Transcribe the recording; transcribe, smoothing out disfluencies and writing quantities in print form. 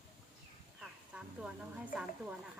ค่ะสามตัวน้องให้สามตัวนะคะ